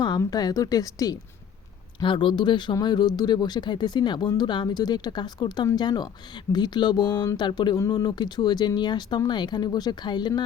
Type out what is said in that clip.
আমটা এত টেস্টি। আর রোদ্দুরের সময় রোদ্দুরে বসে খাইতেছি না বন্ধুরা। আমি যদি একটা কাজ করতাম জানো, ভিট লবণ তারপরে অন্য অন্য কিছু ওই যে নিয়ে আসতাম না, এখানে বসে খাইলে না।